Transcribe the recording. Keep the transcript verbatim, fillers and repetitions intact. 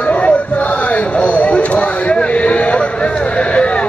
One more time. Oh, my dear.